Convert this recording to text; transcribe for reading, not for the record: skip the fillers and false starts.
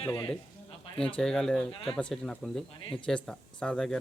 ఉండి నేను చేయగల కెపాసిటీ నాకు ఉంది, నేను చేస్తా సార్ దగ్గర.